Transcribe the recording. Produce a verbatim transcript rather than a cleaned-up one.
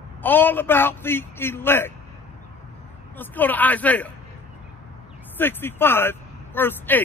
All about the elect. Let's go to Isaiah sixty-five, verse eight.